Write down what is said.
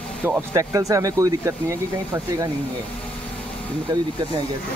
तो ऑब्स्टेकल से हमें कोई दिक्कत नहीं है कि कहीं फंसेगा नहीं है, इसमें कभी दिक्कत नहीं आएगी ऐसे।